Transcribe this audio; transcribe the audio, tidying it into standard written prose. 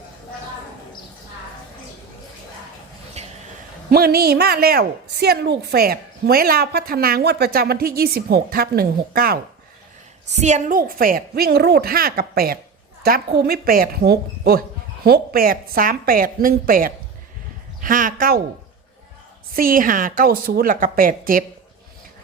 มื้อนี้มาแล้วเซียนลูกแฝดหวยลาวพัฒนางวดประจำวันที่ 26/169 เซียนลูกแฝดวิ่งรูด 5 กับ 8 จับคู่มี 8 6 โอ้ย 6 8 3 8 1 8 5 9 4 5 9 0 แล้วก็ 87